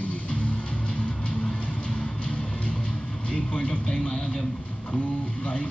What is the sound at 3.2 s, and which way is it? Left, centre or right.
Speech, left.